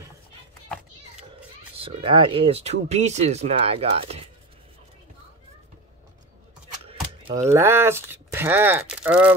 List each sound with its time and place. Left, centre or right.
1.8 s speech: right
6.9 s mechanisms: right
7.4 s speech: centre